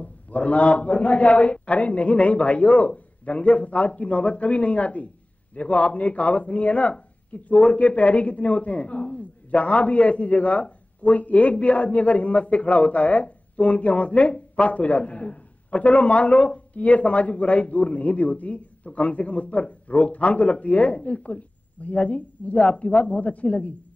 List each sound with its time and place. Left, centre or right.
0.0 s a man's voice: left